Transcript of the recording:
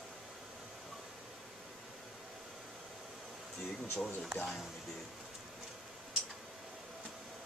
Dude, your controllers are dying on me, dude.